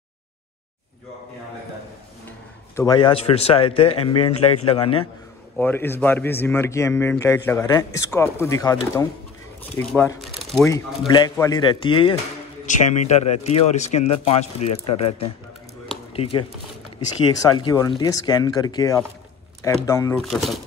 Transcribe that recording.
तो भाई आज फिर से आए थे एम्बिएंट लाइट लगाने और इस बार भी जिमर की एम्बिएंट लाइट लगा रहे हैं। इसको आपको दिखा देता हूँ एक बार। वही ब्लैक वाली रहती है, ये 6 मीटर रहती है और इसके अंदर 5 प्रोजेक्टर रहते हैं, ठीक है। इसकी 1 साल की वारंटी है, स्कैन करके आप ऐप डाउनलोड कर सकते।